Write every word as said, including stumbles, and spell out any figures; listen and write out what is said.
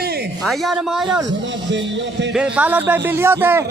Ayan ang mga idol. Bil- Followed by Bilyote.